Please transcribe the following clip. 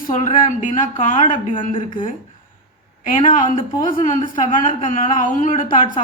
சொல்கிறேன் அப்படின்னா, கார்டு அப்படி வந்திருக்கு. ஏன்னா அந்த பர்சன் வந்து ஸ்டபனாக இருக்கிறதுனால அவங்களோட தாட்ஸ்.